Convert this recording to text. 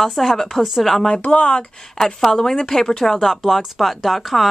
Also have it posted on my blog at followingthepapertrail.blogspot.com.